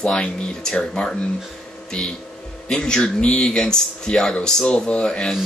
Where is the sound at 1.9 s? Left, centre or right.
Centre.